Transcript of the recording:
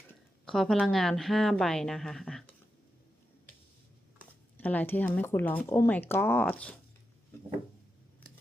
ขอพลังงาน5ใบนะคะอะไรที่ทำให้คุณร้อง oh my god.